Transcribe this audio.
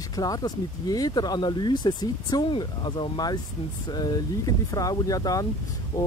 Klar, dass mit jeder Analysesitzung, also meistens liegen die Frauen ja dann,